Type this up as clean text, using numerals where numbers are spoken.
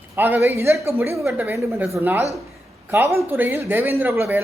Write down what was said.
ஆகவே இதற்கு முடிவு கட்ட வேண்டும் என்று சொன்னால் காவல்துறையில் தேவேந்திரகுல.